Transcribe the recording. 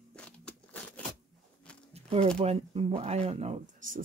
Or one, I don't know. This is.